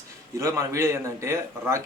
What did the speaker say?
ఈరోజు మన వీడియో ఏంటంటే రాఖీ.